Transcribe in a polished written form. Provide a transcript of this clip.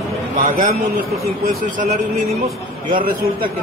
Pagamos nuestros impuestos en salarios mínimos y ahora resulta que